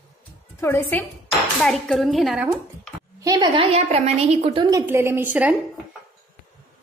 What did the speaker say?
थोडेसे बारीक करून घेणार आहोत. हे बघा, याप्रमाणे ही कुटून घेतलेले मिश्रण.